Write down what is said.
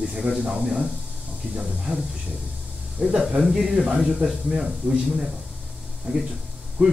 이 세 가지 나오면 긴장 좀 하고 푸셔야 돼요. 일단 변길이를 많이 줬다 싶으면 의심은 해봐. 알겠죠? 그걸.